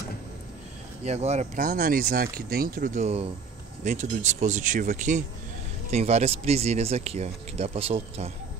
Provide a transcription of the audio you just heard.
E agora, para analisar aqui dentro do dispositivo aqui, tem várias presilhas aqui, ó, que dá para soltar.